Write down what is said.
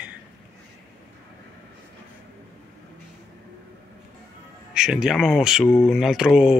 Scendiamo su un altro